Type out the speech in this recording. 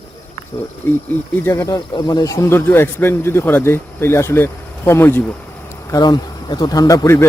তো এই এই এই জায়গাটার মানে সৌন্দর্য এক্সপ্লেন যদি করা যায় তাহলে আসলে কম হয়ে যাব, কারণ এত ঠান্ডা পরিবেশ।